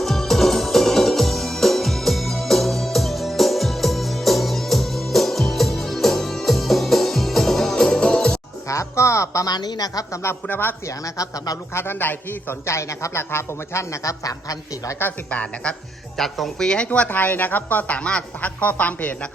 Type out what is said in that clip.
ครับก็ประมาณนี้นะครับสำหรับคุณภาพเสียงนะครับสำหรับลูกค้าท่านใดที่สนใจนะครับ ราคาโปรโมชั่นนะครับ3,490 บาทนะครับจัดส่งฟรีให้ทั่วไทยนะครับ ก็สามารถทักข้อความเพจนะ